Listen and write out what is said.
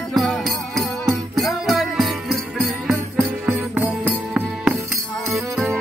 Говорите, приятель.